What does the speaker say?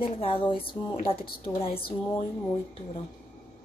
Delgado, la textura es muy, muy duro.